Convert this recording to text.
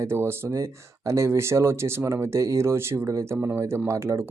అయితే వస్తుంది అనే విషయాలు వచ్చేసి మనమైతే ఈ రోజు వీడియోలో అయితే మనమైతే మాట్లాడుకుందాం.